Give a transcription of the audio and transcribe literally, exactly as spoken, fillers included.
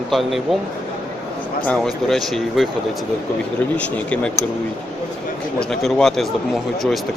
Горизонтальний ВОМ. А ось, до речі, і виходи ці додаткові гідравлічні, якими керують, можна керувати з допомогою джойстика.